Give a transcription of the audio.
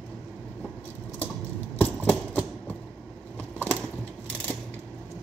(no speech)